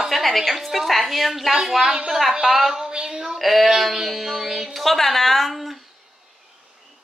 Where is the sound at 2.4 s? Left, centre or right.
Centre.